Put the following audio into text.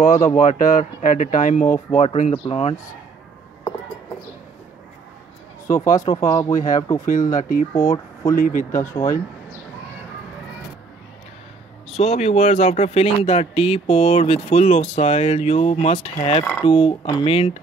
Draw the water at the time of watering the plants. So first of all, we have to fill the teapot fully with the soil. So viewers, after filling the teapot with full of soil, you must have to amend.